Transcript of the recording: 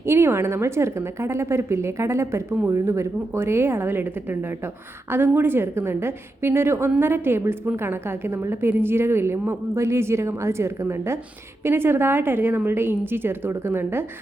ഇനിയുമാണ് നമ്മൾ ചേർക്കുന്നത് കടലപ്പരിപ്പില്ലേ, കടലപ്പരിപ്പും ഉഴുന്നുപരിപ്പും ഒരേ അളവിലെടുത്തിട്ടുണ്ട് കേട്ടോ. അതും കൂടി ചേർക്കുന്നുണ്ട്. പിന്നെ ഒരു 1.5 ടേബിൾ സ്പൂൺ കണക്കാക്കി നമ്മളുടെ പെരുംജീരകമില്ലേ, വലിയ ജീരകം, അത് ചേർക്കുന്നുണ്ട്. പിന്നെ ചെറുതായിട്ട് അരിഞ്ഞ നമ്മളുടെ ഇഞ്ചി ചേർത്ത് കൊടുക്കുന്നുണ്ട്.